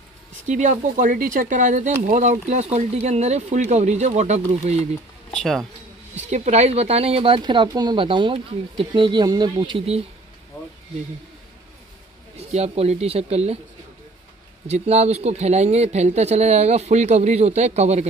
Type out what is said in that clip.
इसकी भी आपको क्वालिटी चेक करा देते हैं, बहुत out class quality के अंदर है, फुल कवरेज है, वाटर प्रूफ है ये भी। अच्छा। इसके प्राइस बताने के बाद फिर आपको मैं बताऊंगा कि कितने की हमने पूछी थी। देखिए इसकी आप क्वालिटी चेक कर लें, जितना आप इसको फैलाएंगे ये फैलता चला जाएगा, फुल कवरेज होता है कवर का।